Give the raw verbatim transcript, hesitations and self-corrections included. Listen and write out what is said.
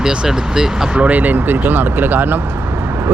ദിവസം എടുത്ത് അപ്ലോഡ് ചെയ്യില്ല, എനിക്കൊരിക്കലും നടക്കില്ല. കാരണം.